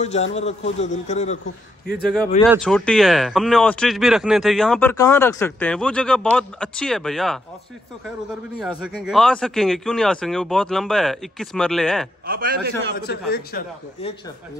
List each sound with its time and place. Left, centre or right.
0.0 s a man's voice: left
2.5 s speech: centre
9.0 s speech: centre
12.3 s a man's voice: right
13.3 s a man's voice: left